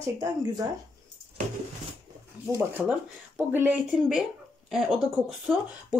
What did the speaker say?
Gerçekten güzel. Bu bakalım. Bu Glade'in bir oda kokusu. Bu.